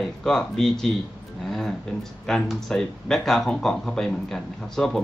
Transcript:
ก็ BG เป็นการใส่ background ของกล่องเข้าไปเหมือนกันนะครับส่วนผม